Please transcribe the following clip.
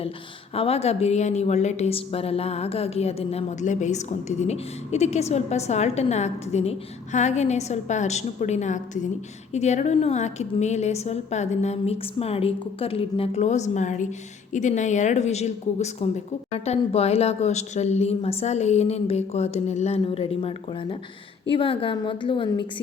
ಆವಾಗ ಬಿರಿಯಾನಿ ಒಳ್ಳೆ ಟೇಸ್ಟ್ ಬರಲ್ಲ. ಹಾಗಾಗಿ ಅದನ್ನು ಮೊದಲೇ ಬೇಯಿಸ್ಕೊತಿದ್ದೀನಿ. ಇದಕ್ಕೆ ಸ್ವಲ್ಪ ಸಾಲ್ಟನ್ನು ಹಾಕ್ತಿದ್ದೀನಿ, ಹಾಗೆಯೇ ಸ್ವಲ್ಪ ಅರಿಶಿನ ಪುಡಿನ ಹಾಕ್ತಿದ್ದೀನಿ. ಇದೆರಡನ್ನೂ ಹಾಕಿದ ಮೇಲೆ ಸ್ವಲ್ಪ ಅದನ್ನು ಮಿಕ್ಸ್ ಮಾಡಿ ಕುಕ್ಕರ್ ಲಿಡ್ನ ಕ್ಲೋಸ್ ಮಾಡಿ ಇದನ್ನು 2 ವಿಷಿಲ್ ಕೂಗಿಸ್ಕೊಬೇಕು. ಮಟನ್ ಬಾಯ್ಲ್ ಆಗೋ ಅಷ್ಟರಲ್ಲಿ ಮಸಾಲೆ ಏನೇನು ಬೇಕೋ ಅದನ್ನೆಲ್ಲನೂ ರೆಡಿ ಮಾಡ್ಕೊಳ್ಳೋಣ. ಇವಾಗ ಮೊದಲು ಒಂದು ಮಿಕ್ಸಿ.